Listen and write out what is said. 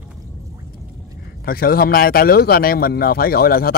Thật sự hôm nay tay lưới của anh em mình phải gọi là sao ta?